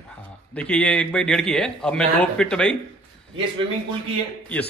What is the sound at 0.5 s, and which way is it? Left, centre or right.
A man's voice, centre.